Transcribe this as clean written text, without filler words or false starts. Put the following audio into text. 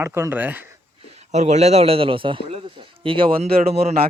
ಮಾಡಿಕೊಂಡ್ರೆ ಅವ್ರಿಗೆ ಒಳ್ಳೇದಾ ಒಳ್ಳೇದಲ್ವ ಸರ್? ಒಳ್ಳೇದು ಸರ್. ಈಗ 1, 2, 3, 4.